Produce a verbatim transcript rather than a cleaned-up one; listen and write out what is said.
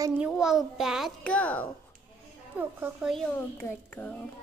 And you are a bad girl. No, Coco, you're a good girl.